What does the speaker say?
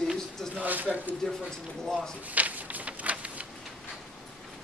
Does not affect the difference in the velocity.